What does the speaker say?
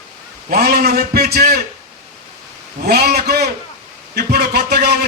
వాళ్ళను ఒప్పించి వాళ్లకు ఇప్పుడు కొత్తగా.